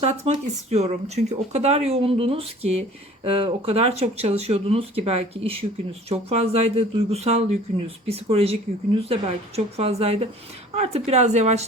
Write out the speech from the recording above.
Yavaşlatmak istiyorum. Çünkü o kadar yoğundunuz ki, o kadar çok çalışıyordunuz ki belki iş yükünüz çok fazlaydı. Duygusal yükünüz, psikolojik yükünüz de belki çok fazlaydı. Artık biraz yavaş.